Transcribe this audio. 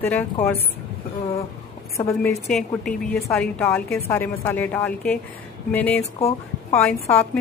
अदरक और सब्ज़ मिर्चें कुटी हुई ये सारी डाल के, सारे मसाले डाल के मैंने इसको 5-7 मिनट।